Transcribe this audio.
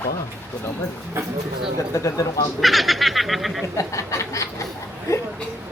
Pa, ito naman. Ganda-ganda ng angulo.